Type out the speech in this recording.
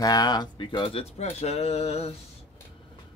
Path because it's precious.